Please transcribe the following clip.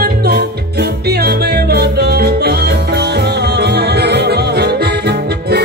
Que un día me van a matar.